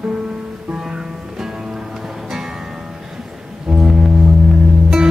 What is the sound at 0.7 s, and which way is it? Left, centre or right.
Music, centre.